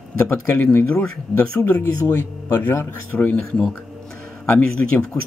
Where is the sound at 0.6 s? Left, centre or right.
Left.